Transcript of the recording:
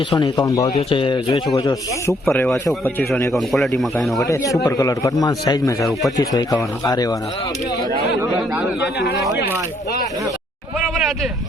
2551 ભાવ થયો છે. જોઈ શકો છો, સુપર રેવા છે. 2551, ક્વોલિટીમાં કાંઈ ન ઘટે. સુપર કલર કટમાં, સાઇઝમાં સારું. 2551 આ રેવાના. બરાબર.